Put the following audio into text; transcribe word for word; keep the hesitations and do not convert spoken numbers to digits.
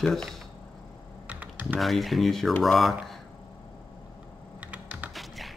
Now you can use your rock.